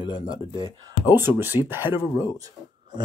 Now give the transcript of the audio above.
Learned that today. I also received the head of a rose.